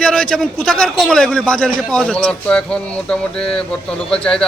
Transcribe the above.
রয়েছে এবং কোথাকার কমলা এগুলি বাজারে যে পাওয়া যাচ্ছে? কমলার তো এখন মোটামুটি বর্তমান লোকাল চাহিদা।